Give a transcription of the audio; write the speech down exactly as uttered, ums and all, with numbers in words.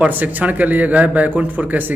प्रशिक्षण के लिए गए बैकुंठपुर के।